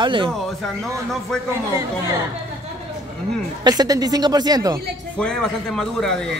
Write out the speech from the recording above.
No, o sea, no fue como. El 75%. Fue bastante madura.